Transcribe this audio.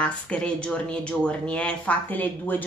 Maschere giorni e giorni, fatele 2